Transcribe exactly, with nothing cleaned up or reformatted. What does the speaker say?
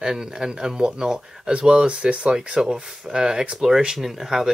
and, and, and whatnot, as well as this like sort of uh, exploration into how this.